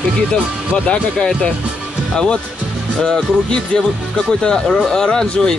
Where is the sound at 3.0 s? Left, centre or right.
Centre.